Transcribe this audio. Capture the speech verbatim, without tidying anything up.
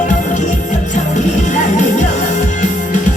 깃털처럼 휘날리며.